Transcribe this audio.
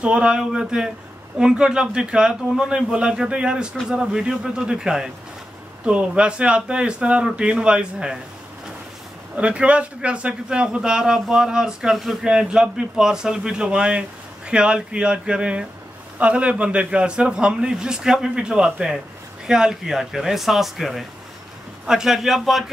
और आए हुए थे, उनको जब दिखाया तो उन्होंने बोला, कहते यार इसको ज़रा वीडियो पे तो दिखाएं। तो वैसे आते हैं इस तरह रूटीन वाइज है। रिक्वेस्ट कर सकते हैं खुदारा, बार अर्ज़ कर चुके हैं, जब भी पार्सल भिजवाएं ख्याल किया करें अगले बंदे का, सिर्फ हम नहीं जिसका भी भिजवाते हैं ख्याल किया करें, एहसास करें। अच्छा जी, अब बात।